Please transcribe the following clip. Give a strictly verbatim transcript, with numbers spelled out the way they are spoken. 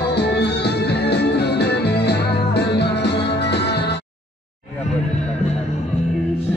Voy a protestar con algunos.